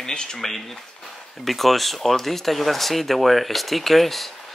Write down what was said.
Finished to made it. Because all this that you can see, there were stickers.